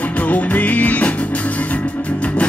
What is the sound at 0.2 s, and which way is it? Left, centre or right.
Music, left.